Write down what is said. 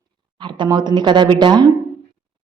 అర్థమవుతుంది కదా బిడ్డ?